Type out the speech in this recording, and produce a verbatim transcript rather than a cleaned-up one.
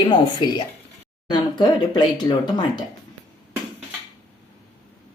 Of ചെയ്യാം. നമുക്ക് ഒരു പ്ലേറ്റിലോട്ട് മാറ്റാം.